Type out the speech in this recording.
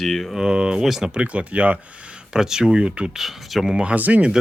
Ось, наприклад, я працюю тут в цьому магазині, де